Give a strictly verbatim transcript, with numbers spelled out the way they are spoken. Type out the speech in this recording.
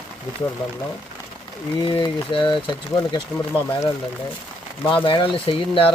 బుచ్చివాడ మండలం. ఈ చ- చచ్చిపోయిన కస్టమర్ మా మేనల్లు అండి. మా మేనల్ని చెయ్యినార.